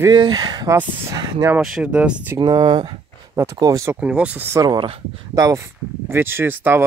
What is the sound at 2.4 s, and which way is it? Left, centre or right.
Speech, right.